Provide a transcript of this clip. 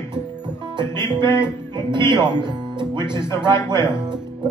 The Nipe Mpiok, which is the right whale.